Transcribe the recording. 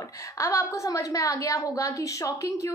अब आपको समझ में आ गया होगा कि शॉकिंग क्यों।